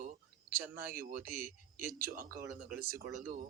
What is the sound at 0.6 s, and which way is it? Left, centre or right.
Speech, centre.